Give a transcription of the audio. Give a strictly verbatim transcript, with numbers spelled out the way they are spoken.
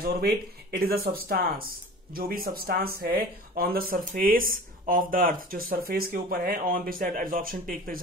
Adsorbate, it is a substance, जो भी substance है on the surface of the earth, जो सरफेस के ऊपर है, on which that adsorption take place.